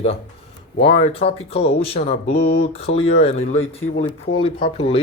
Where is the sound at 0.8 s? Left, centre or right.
Left.